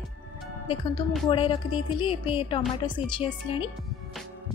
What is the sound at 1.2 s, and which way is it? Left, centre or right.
Speech, centre.